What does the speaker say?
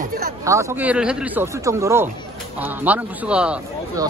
다 소개를 해드릴 수 없을 정도로 많은 부스가.